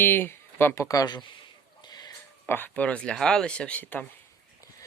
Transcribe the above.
І вам покажу. Ах, порозлягалися всі там.